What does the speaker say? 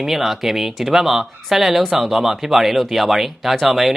မြင့်လာခဲ့ပြီးဒီတစ်ပတ်မှာဆက်လက်လုပ်ဆောင်သွားမှာဖြစ်ပါတယ်လို့သိရပါတယ်။ဒါကြောင့်မန်ယူ